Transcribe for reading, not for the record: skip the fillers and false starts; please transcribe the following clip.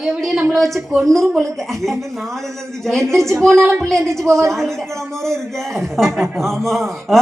எப்படியும் நம்மள வச்சு கொன்னுரும் பொழுக்க. என்ன நாளையில இருக்கு? எந்திரிச்சு போனாலும் பிள்ளை எந்திரிச்சு போவாது பொழுக்க. சனிக்கிழமை வரை இருக்க. ஆமா.